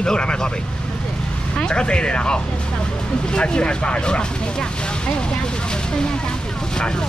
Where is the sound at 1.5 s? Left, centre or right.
Left.